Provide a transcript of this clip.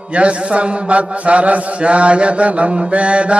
यः संवत्सरस्यायतनम् वेद।